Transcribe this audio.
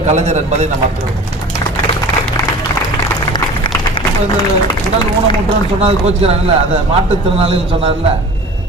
கலைஞர் என்பதை நான் மறந்துடுவேன். இப்போ இந்த உடல் ஊனமுற்றன்னு சொன்னால் கோச்சிக்கிறாங்கல்ல, அதை மாற்றுத்திறனாளின்னு சொன்னார்ல.